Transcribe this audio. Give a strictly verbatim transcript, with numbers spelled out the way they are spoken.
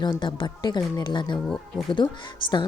ಇರುವಂಥ ಬಟ್ಟೆಗಳನ್ನೆಲ್ಲ ನಾವು ಒಗೆದು ಸ್ನಾನ.